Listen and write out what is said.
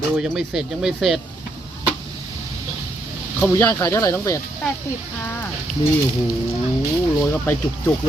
ดูยังไม่เสร็จยังไม่เสร็จ ข้าวหมูย่างขายเท่าไหร่น้องเป็ด 80ค่ะ นี่โอ้โหโรยเข้าไปจุกๆ